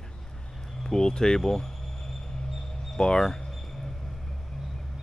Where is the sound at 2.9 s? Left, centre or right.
Left.